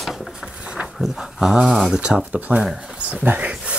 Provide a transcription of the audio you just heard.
The top of the planter.